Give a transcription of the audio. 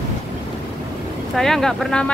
Saya nggak pernah